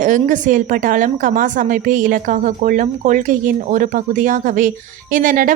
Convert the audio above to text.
எங்கு செயல்பட்டாலும் கமாஸ் அமைப்பை இலக்காக கொள்ளும் கொள்கையின் ஒரு பகுதியாகவே இந்த